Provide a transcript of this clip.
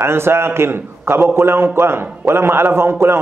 An saqin, ka bo kuleŋo kaŋ, wala mu alafaŋ kuleŋo.